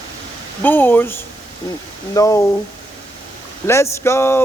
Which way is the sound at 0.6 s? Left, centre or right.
Centre.